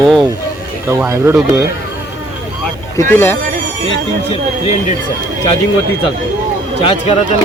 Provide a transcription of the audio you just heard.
हो का, व्हायब्रेट होतोय. कितीला आहे? ते 300 रुपये, 300 सर. चार्जिंगवरती चालतो, चार्ज करायचं.